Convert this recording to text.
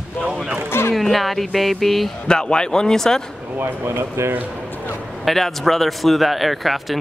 You naughty baby. That white one you said? The white one up there. My dad's brother flew that aircraft in.